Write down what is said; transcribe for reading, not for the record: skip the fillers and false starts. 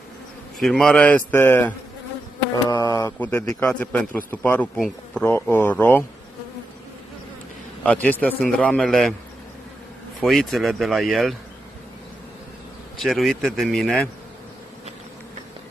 Filmarea este cu dedicație pentru stuparu.ro. Acestea sunt ramele, foițele de la el, ceruite de mine.